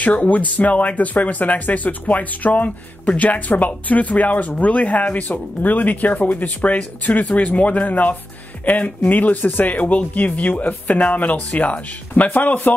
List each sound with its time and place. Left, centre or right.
0.0 s speech: left